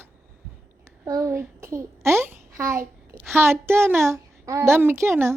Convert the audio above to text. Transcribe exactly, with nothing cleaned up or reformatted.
ഏ, ഹാർട്ടാണോ? ഇത് അമ്മിക്കാണോ?